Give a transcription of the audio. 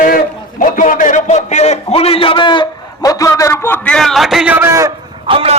মতুয়াদের উপর দিয়ে গুলি যাবে, মতুয়াদের উপর দিয়ে লাঠি যাবে। আমরা।